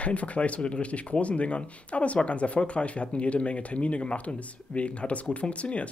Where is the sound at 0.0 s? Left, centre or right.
Left.